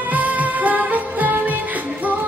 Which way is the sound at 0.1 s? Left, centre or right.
Right.